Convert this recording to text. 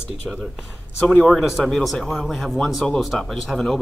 Each other. So many organists I meet will say, oh, I only have one solo stop. I just have an oboe.